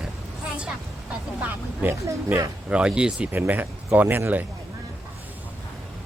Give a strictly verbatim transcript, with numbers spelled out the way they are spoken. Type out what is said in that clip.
แพงจากแปดสิบบาท เนี่ย นิดนึง เนี่ยร้อยยี่สิบเห็นไหมฮะกอแน่นเลย ใหญ่มากค่ะ